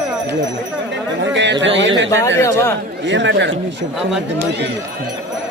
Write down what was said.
ఏం మాట్లాడు?